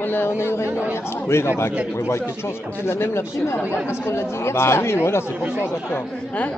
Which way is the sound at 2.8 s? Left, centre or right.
Left.